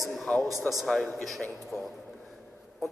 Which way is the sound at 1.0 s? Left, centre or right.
Centre.